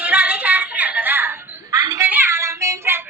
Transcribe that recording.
మీరు అదే చేస్తున్నారు కదా, అందుకని వాళ్ళ అమ్మ ఏం చేస్తారు?